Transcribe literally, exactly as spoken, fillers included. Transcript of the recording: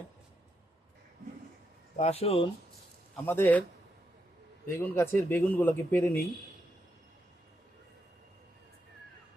তো আসুন আমাদের বেগুন গাছের বেগুনগুলোকে পেরে নিই।